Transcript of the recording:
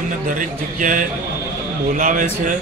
અમને દરેક જગ્યાએ બોલાવે છે.